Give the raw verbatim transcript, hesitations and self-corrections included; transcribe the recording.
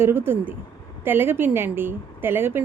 దొరుకుతుంది. తెలగపిండి అండి. తెలగపిండి.